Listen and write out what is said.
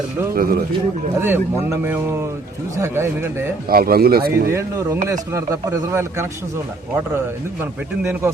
Reservoir. అదే మొన్న మేము చూసాక, ఎందుకంటే వాళ్ళు రంగులు వేసుకున్నారు. 5 ఏళ్ళు రంగులు వేసుకున్నారు తప్ప రిజర్వాయర్ కనెక్షన్స్ ఉన్నాయి. వాటర్ ఎందుకు మనం పెట్టింది దేనికోసం?